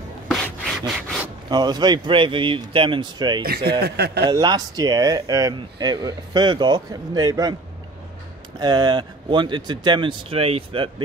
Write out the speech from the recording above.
Oh, it was very brave of you to demonstrate. Last year, Fergoch, neighbour, wanted to demonstrate that